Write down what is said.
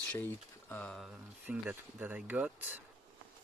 Shape thing that I got.